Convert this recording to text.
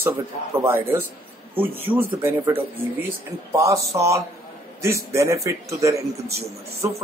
Service providers who use the benefit of EVs and pass on this benefit to their end consumers. So, for